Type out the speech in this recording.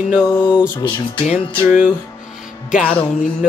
Knows what we've been through. God only knows.